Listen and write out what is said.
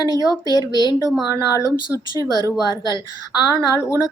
எத்தனையோ பேர் வேண்டுமானாலும் சுற்றி வருவார்கள். ஆனால்.